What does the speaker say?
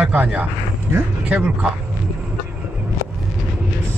할 거 아니야. 예? 케이블카.